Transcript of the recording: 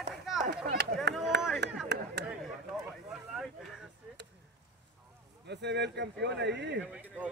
No se ve el campeón ahí.